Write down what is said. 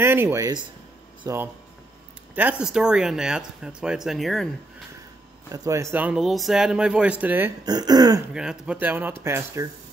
Anyways, so that's the story on that. That's why it's in here, and that's why I sound a little sad in my voice today. We're going to have to put that one out to pasture.